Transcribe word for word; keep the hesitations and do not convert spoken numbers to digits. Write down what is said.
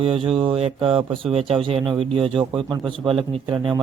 છું એક પશુ વેચાવ છે એનો વિડીયો. જો કોઈ પણ પશુપાલક મિત્રને.